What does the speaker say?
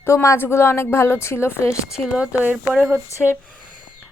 তো মাছগুলো অনেক ভালো ছিল, ফ্রেশ ছিল। তো এরপরে হচ্ছে।